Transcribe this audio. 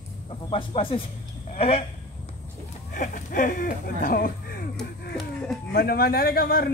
Apa pas-pas sih? Tahu. Mana-mana ada kamar.